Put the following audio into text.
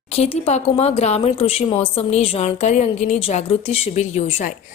ખેતી પાકોમાં ગ્રામીણ કૃષિ મોસમની જાણકારી અંગેની જાગૃતિ શિબિર યોજાઈ.